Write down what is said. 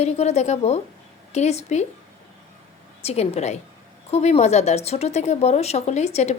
তৈরি করে দেখাবো crispy chicken fry. খুবই মজাদার, ছোট থেকে বড় সকলেই চেটে।